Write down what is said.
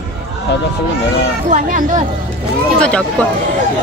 Kua thiab ntuj. Koj cov kua.